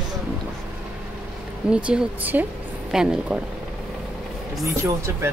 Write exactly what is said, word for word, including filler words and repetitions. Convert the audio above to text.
সুন্দর। নিচে হচ্ছে প্যানেল করা, নিচে হচ্ছে।